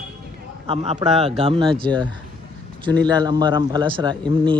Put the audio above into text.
આમ આપણા ગામના જ ચુનીલાલ અંબારામ બાલાસરા એમની.